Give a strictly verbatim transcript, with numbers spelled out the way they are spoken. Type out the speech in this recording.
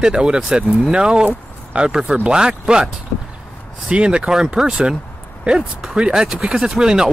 I would have said no, I would prefer black, but seeing the car in person, it's pretty, because it's really not.